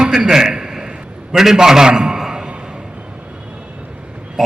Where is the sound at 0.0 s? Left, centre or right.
Centre.